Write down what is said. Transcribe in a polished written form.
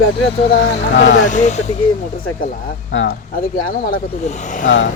Battery ಹಚ್ಚೋದ ನಮ್ಮ ಕಡೆ, battery ಕಟ್ಟಿಗೆ ಮೋಟರ್ ಸೈಕಲ್. ಅದಕ್ಕೆ ಏನೂ ಮಾಡಕತ್ತದಿಲ್ಲ.